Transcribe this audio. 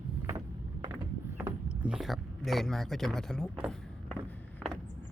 นี่ครับ เดินมาก็จะมาทะลุ